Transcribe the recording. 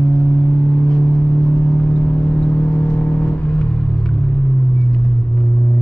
(no speech)